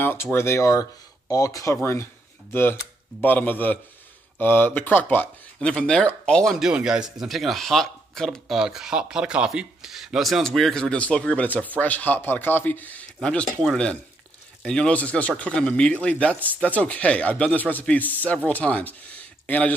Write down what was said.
Out to where they are all covering the bottom of the Crockpot. And then from there, all I'm doing, guys, is I'm taking a hot pot of coffee. Now, it sounds weird because we're doing slow cooker, but it's a fresh hot pot of coffee, and I'm just pouring it in. And you'll notice it's going to start cooking them immediately. That's okay. I've done this recipe several times, and I just